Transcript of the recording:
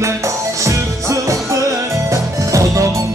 Çıktım ben adam.